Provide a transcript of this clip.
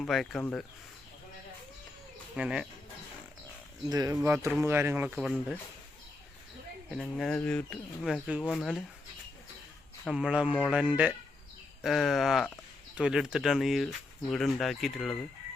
പഴക്കമുണ്ട്. ഇങ്ങനെ ഇത് ബാത്റൂം കാര്യങ്ങളൊക്കെ ഇവിടെ ഉണ്ട്. പിന്നെ ഇങ്ങനെ വീട്ട് ബാക്കിൽ വന്നാൽ നമ്മളെ മുളന്റെ തൊലിയെടുത്തിട്ടാണ് ഈ വീട് ഉണ്ടാക്കിയിട്ടുള്ളത്.